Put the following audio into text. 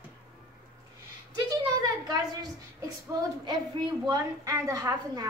Did you know that geysers explode every 1.5 an hour?